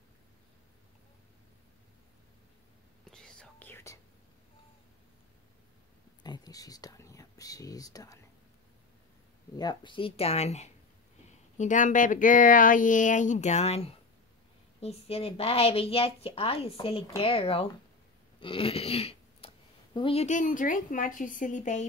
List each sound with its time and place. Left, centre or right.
3.1 s whispering: centre
6.2 s speech: centre
9.6 s a woman's voice: centre